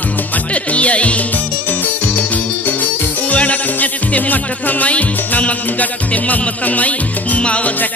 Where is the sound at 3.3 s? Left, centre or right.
Left.